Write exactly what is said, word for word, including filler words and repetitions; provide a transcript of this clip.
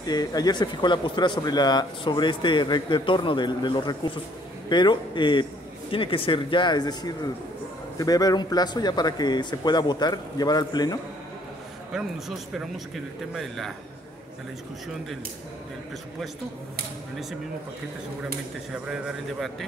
Eh, ayer se fijó la postura sobre, la, sobre este retorno de, de los recursos, pero eh, tiene que ser ya, es decir, debe haber un plazo ya para que se pueda votar, llevar al pleno. Bueno, nosotros esperamos que en el tema de la, de la discusión del, del presupuesto, en ese mismo paquete seguramente se habrá de dar el debate.